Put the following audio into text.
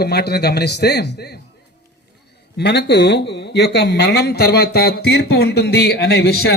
మాటను గమనిస్తే మనకు ఈ యొక్క మరణం తర్వాత తీర్పు ఉంటుంది అనే విషయాన్ని.